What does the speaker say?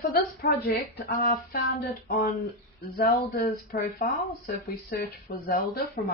For this project, I found it on Zelda's profile. So if we search for Zelda from